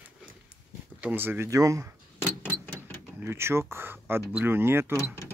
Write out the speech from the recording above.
Потом заведем. Лючок AdBlue нету.